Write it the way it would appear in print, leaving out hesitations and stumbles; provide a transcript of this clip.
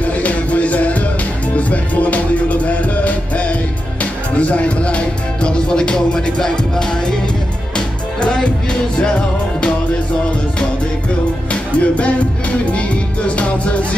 En ik ken voor jezelf. Respect voor een ander, joh, dat helpt. Hey, we zijn gelijk, dat is wat ik droom en ik blijf erbij. Blijf jezelf, dat is alles wat ik wil. Je bent uniek, dus laat ze zien.